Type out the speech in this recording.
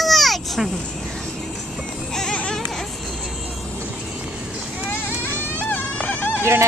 Much. You don't